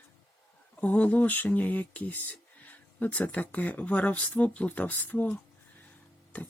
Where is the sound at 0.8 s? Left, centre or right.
Centre.